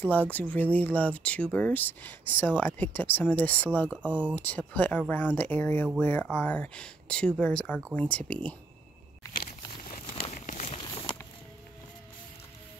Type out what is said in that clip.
Slugs really love tubers, so I picked up some of this Sluggo to put around the area where our tubers are going to be.